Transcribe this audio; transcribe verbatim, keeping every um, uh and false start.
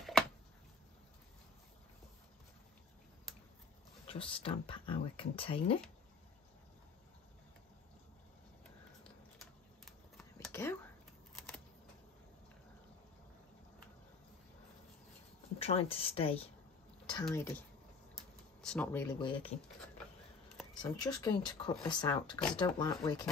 Just stamp our container. There we go. I'm trying to stay tidy. It's not really working. So I'm just going to cut this out because I don't like working.